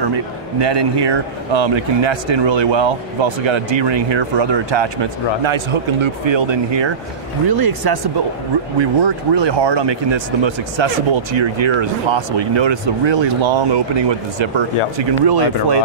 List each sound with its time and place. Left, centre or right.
0.0 s a man's voice: right